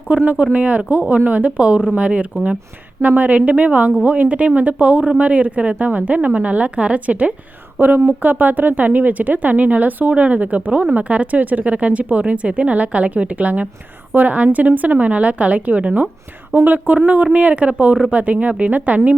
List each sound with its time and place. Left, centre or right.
0.1 s a woman's voice: right
3.0 s a woman's voice: right
7.8 s a woman's voice: right
16.6 s speech: right
17.3 s a woman's voice: right